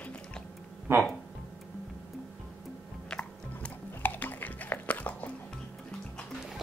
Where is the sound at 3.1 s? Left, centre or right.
Centre.